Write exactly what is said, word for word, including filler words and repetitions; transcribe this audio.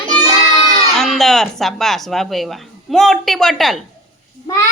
અંદર. શાબાશ, વાહ ભાઈ વાહ. મોટી બોટલ.